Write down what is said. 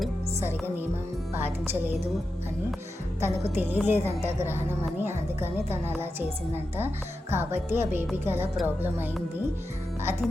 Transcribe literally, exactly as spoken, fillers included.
సరిగా నియమం పాటించలేదు అని తనకు తెలియలేదంట గ్రహణం అని, అందుకని తను అలా చేసిందంట. కాబట్టి ఆ బేబీకి అలా ప్రాబ్లం అయింది. అది.